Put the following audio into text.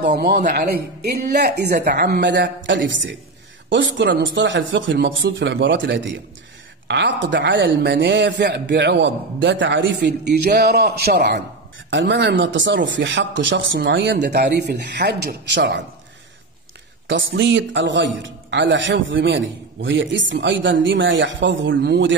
ضمان عليه إلا إذا تعمد الإفساد. اذكر المصطلح الفقهي المقصود في العبارات الآتية. عقد على المنافع بعوض، ده تعريف الإجارة شرعا. المنع من التصرف في حق شخص معين، ده تعريف الحجر شرعا. تسليط الغير على حفظ ماله، وهي اسم أيضا لما يحفظه المودع.